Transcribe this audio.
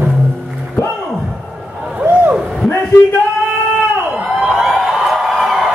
¿Cómo? ¡México!